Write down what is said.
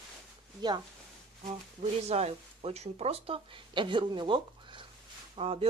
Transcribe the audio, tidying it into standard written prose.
Я вырезаю очень просто. Я беру мелок, беру.